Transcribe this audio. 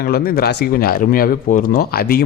வந்து இந்த ராசிக்கு கொஞ்சம் அருமையாகவே போயிருந்தோம். அதிகம்.